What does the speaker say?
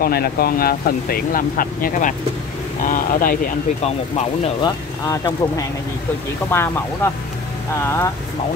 Con này là con thần tiễn lam thạch nha các bạn. Ở đây thì anh Phi còn một mẫu nữa. Trong thùng hàng này thì tôi chỉ có 3 mẫu thôi. Mẫu.